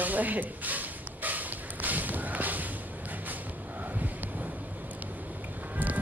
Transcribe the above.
Away.